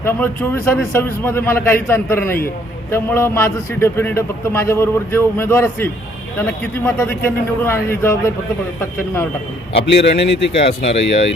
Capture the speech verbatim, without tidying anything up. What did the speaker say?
त्यामुळे चोवीस आणि सव्वीसमध्ये मला काहीच अंतर नाही आहे. त्यामुळं माझं सीट डेफिनेट आहे. फक्त माझ्याबरोबर जे उमेदवार असतील त्यांना किती मताधिक्यांनी निवडून आणण्याची जबाबदारी फक्त प- पक्षाने माझ्यावर टाकली. आपली रणनीती काय असणार आहे या?